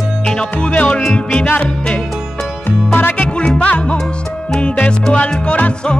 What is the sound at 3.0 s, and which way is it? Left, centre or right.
Music, left.